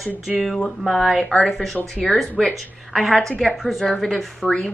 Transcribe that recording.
To do my artificial tears, which I had to get preservative free.